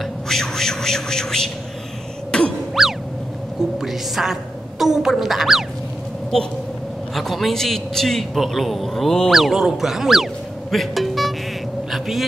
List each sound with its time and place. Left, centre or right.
0.0 s a sound: centre
2.3 s music: centre
2.8 s boing: centre
3.7 s a woman's voice: centre
7.2 s a man's voice: centre
9.3 s speech: centre
11.9 s vehicle: centre